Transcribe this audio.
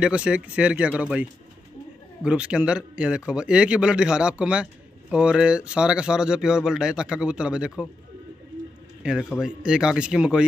Video को share किया करो भाई ग्रुप्स के अंदर। ये देखो भाई, एक ही ब्लड दिखा रहा आपको मैं, और सारा का सारा जो प्योर ब्लड है तक्का कबूतर है भाई। देखो ये देखो भाई, एक आँख इसकी मकोई।